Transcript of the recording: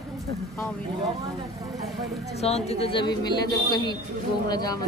हाँ, शांति तो जब ही मिले जब कहीं घूमने जाना।